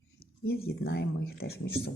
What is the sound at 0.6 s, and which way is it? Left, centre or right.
Speech, left.